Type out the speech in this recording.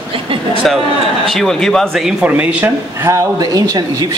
So she will give us the information how the ancient Egyptian.